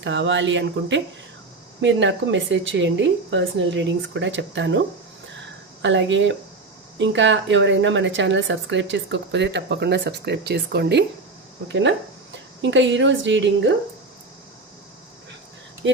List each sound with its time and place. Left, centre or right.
0.0 s speech: right
5.8 s speech: right